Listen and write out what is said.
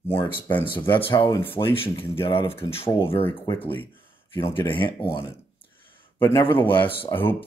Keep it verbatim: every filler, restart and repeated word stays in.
more expensive. That's how inflation can get out of control very quickly if you don't get a handle on it. But nevertheless, I hope